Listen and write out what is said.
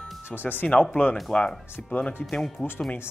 Se você assinar o plano, é claro. Esse plano aqui tem um custo mensal.